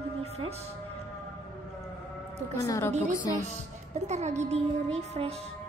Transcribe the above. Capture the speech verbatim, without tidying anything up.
Di refresh. Tuh guys, Mana lagi di Robuxnya? Refresh. Bentar lagi di refresh.